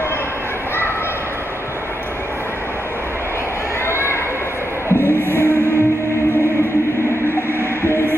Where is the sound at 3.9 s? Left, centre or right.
Left.